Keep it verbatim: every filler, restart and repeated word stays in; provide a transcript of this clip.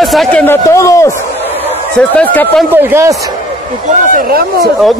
¡Saquen a todos! ¡Se está escapando el gas! ¿Y cómo cerramos?